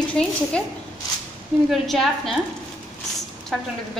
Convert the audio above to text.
Train ticket. I'm gonna go to Jaffna. It's tucked under the